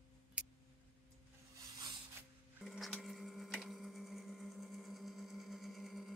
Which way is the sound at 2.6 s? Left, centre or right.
Centre.